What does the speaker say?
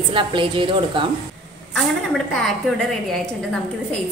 Apply ചെയ്ത് കൊടുക്കാം. അങ്ങനെ നമ്മുടെ പാക്ക് ഇവിടെ റെഡി ആയിട്ടുണ്ട്. നമുക്കിത് ഫേസ്